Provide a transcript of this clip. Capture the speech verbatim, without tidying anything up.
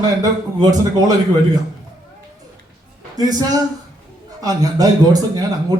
എന്റെ ഗോഡ്സന്റെ കോൾ എനിക്ക് വരിക. ജയ്സ, ആ ഞാൻ ദാ ഗോഡ്സൺ, ഞാൻ അങ്ങോട്ട്.